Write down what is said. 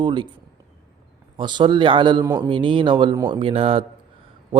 Wa salli 'alal mu'minina wal mu'minat.